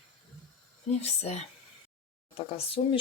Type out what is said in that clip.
І все. Така суміш.